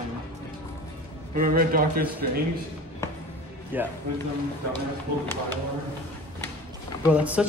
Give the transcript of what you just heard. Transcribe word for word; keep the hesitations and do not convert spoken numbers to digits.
Remember Doctor Strange? Yeah. When some dumbass pulled the fire alarm? Bro, that's such